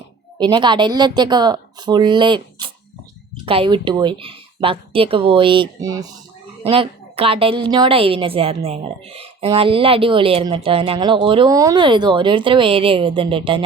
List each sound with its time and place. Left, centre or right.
0.3 s a woman's voice: centre